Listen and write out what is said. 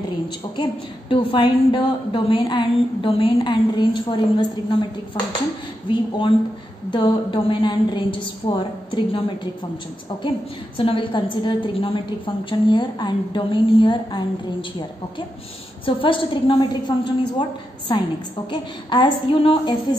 Range. Okay, to find the domain and range for inverse trigonometric function, we want the domain and ranges for trigonometric functions. Okay, so now we'll consider trigonometric function here and domain here and range here. Okay, so first trigonometric function is what? Sin x. Okay, as you know, f is